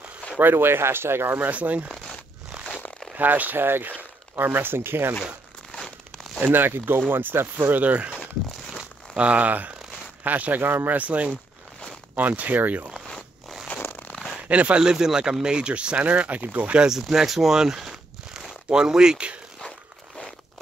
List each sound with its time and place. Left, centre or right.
0.4 s speech: right
1.4 s speech: right
2.5 s a sound: centre
3.2 s speech: right
6.4 s speech: right
7.7 s speech: right
9.1 s speech: right
14.5 s speech: right
14.8 s speech: centre
16.1 s speech: right
17.0 s speech: centre
18.5 s a sound: centre